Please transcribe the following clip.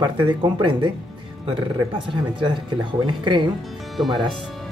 Parte de Comprende, donde repasas las mentiras que las jóvenes creen, tomarás